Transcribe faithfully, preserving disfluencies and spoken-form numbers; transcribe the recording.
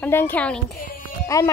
I'm done counting. I had my